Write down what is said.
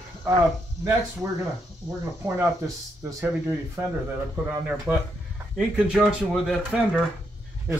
Next, we're gonna point out this heavy-duty fender that I put on there, but in conjunction with that fender is